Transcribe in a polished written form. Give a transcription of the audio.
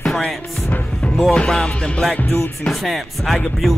France. More rhymes than black dudes and champs. I abuse.